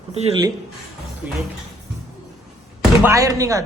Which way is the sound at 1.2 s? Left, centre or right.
Centre.